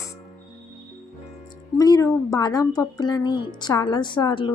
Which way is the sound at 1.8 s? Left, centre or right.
Centre.